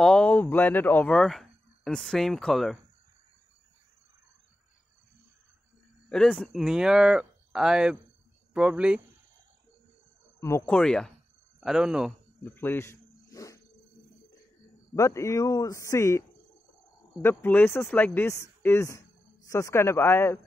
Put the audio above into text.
All blended over in same color. It is near, I probably Mokoria. I don't know the place. But you see, the places like this is such kind of, I